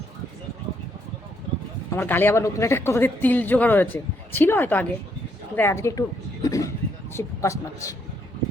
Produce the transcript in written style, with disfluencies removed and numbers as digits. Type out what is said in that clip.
আমার গালে আবার নতুন একটা কোথা দিয়ে তিল জোগাড় হয়েছে, ছিল হয়তো আগে, কিন্তু আজকে একটু ফোকাস মারছি।